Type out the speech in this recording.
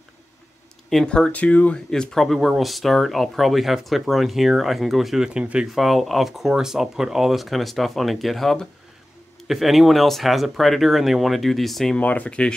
In part 2 is probably where we'll start. I'll probably have Klipper on here. I can go through the config file. Of course, I'll put all this kind of stuff on a GitHub. If anyone else has a Predator and they want to do these same modifications,